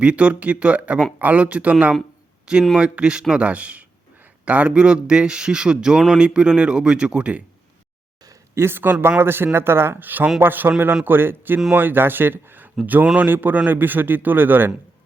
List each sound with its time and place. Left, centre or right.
0.0 s a man's voice: right
2.7 s a man's voice: right
8.5 s a man's voice: right